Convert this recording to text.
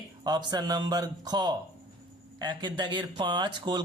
Option number খ। একের দাগের 5।